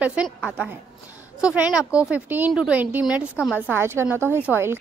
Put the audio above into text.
आता है। So friend, आपको 15 टू 20 मिनट इसका मसाज करना होता है इस ऑयल।